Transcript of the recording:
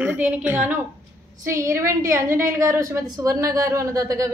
దీనికి గాను శ్రీ ఇరివెంటి ఆంజనేయులు గారు, శ్రీమతి సువర్ణ గారు అన్నదాతగా.